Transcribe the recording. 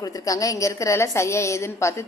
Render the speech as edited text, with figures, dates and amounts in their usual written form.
கொடுத்துருக்காங்க. இங்கே இருக்கிறதுல சரியா எதுன்னு பார்த்து.